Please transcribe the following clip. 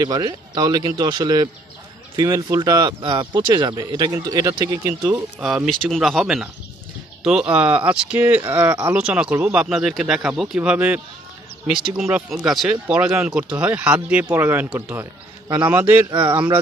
পারে, তাহলে কিন্তু আসলে ফিমেল ফুলটা পচে যাবে। এটা থেকে কিন্তু মিষ্টি কুমড়া হবে না। তো আজকে আলোচনা করব বা আপনাদেরকে দেখাবো কিভাবে মিষ্টি কুমড়া গাছে পরাগায়ন করতে হয়, হাত দিয়ে পরাগায়ন করতে হয়। কারণ আমরা।